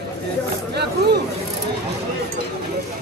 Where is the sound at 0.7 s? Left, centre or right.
Right.